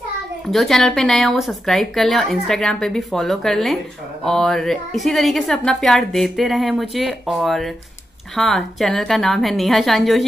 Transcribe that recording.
जो चैनल पे नए हो वो सब्सक्राइब कर लें और इंस्टाग्राम पे भी फॉलो कर लें और इसी तरीके से अपना प्यार देते रहें मुझे। और हाँ, चैनल का नाम है नेहा शान जोशी।